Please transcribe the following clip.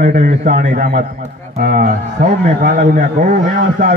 මේ ස්ථානයේ ඉතාමත් සෞම්‍ය කාලගුණයක්. ඔව් මේ අවස්ථාවේ.